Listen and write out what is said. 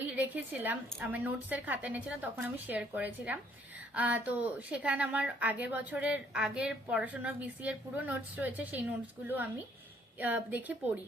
রেখেছিলাম, আমার নোটসের খাতা এনেছিলাম, তখন আমি শেয়ার করেছিলাম। তো সেখানে আমার আগের বছরের আগের পড়াশোনার বিসিএর পুরো নোটস রয়েছে, সেই নোটসগুলো আমি দেখে পড়ি।